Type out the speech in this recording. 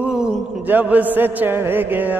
जब से चढ़ गया।